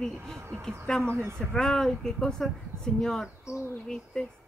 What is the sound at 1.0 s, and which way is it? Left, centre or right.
Speech, right.